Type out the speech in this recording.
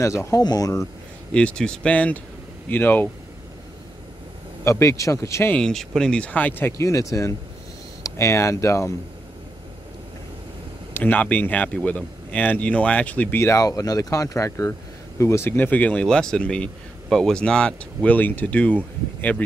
As a homeowner is to spend, you know, a big chunk of change putting these high-tech units in and not being happy with them. And, you know, I actually beat out another contractor who was significantly less than me, but was not willing to do every